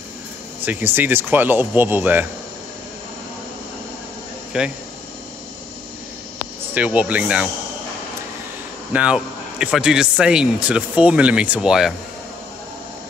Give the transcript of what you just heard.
So you can see there's quite a lot of wobble there. Okay. Still wobbling now. Now, if I do the same to the 4mm wire,